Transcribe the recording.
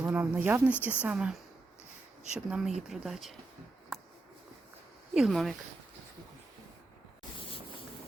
Вона в наявності саме, щоб нам її продати. І гномик.